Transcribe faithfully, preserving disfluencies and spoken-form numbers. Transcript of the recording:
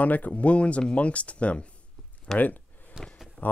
Wounds amongst them, right?